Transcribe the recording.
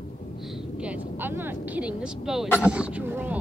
Guys, I'm not kidding. This bow is strong.